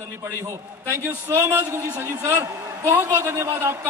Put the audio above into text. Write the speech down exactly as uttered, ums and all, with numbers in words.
करनी पड़ी हो। Thank you so much Guruji Sanjeev sir, बहुत बहुत धन्यवाद आपका।